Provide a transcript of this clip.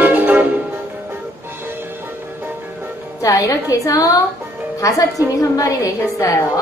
자, 이렇게 해서 5팀이 선발이 되셨어요.